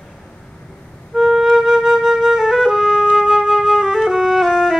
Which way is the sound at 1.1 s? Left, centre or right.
Centre.